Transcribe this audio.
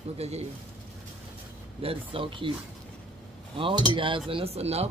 Look at here. That is so cute. Oh, you guys, and it's another.